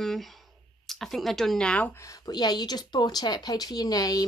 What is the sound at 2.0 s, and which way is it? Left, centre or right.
Speech, left.